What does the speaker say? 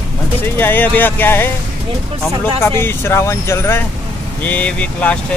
सही है। अभी क्या है, हम लोग का भी श्रावण चल रहा है, ये वीक लास्ट है।